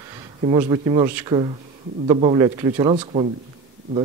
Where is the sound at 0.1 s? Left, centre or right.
Centre.